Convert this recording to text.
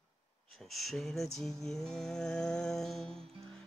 沉睡了几夜。